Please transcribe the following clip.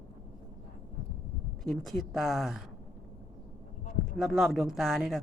พิมพ์ขี้ตา รอบๆดวงตานี่นะ